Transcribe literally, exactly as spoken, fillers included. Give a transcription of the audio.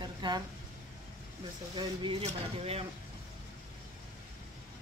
Acercar, voy a acercar el vidrio para que vean.